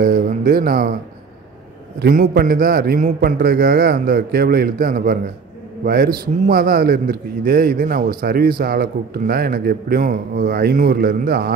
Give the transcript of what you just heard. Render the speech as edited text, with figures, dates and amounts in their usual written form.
வந்து நான் ரிமூவ் பண்ணி தான், ரிமூவ் பண்ணுறதுக்காக அந்த கேபிளை இழுத்து அந்த பாருங்கள் வயரு சும்மா தான் அதில் இருந்திருக்கு. இதே இது நான் ஒரு சர்வீஸ் ஆளை கூப்பிட்டுருந்தா எனக்கு எப்படியும் 500லேருந்து.